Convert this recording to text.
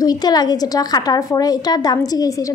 ধুইতে লাগে যেটা কাটার পরে, এটার দাম জিগাইছি। এটা।